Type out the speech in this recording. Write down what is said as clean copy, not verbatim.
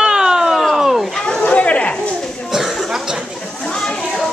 Look at that.